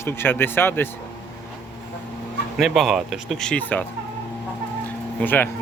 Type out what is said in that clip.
Штук 60 десь. Небагато, штук 60. Вже.